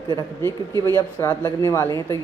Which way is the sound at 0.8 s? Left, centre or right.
Centre.